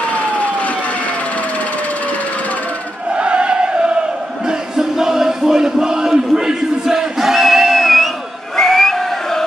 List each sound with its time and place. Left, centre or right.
3.2 s chant: right
4.5 s a sound: centre
8.5 s whistling: centre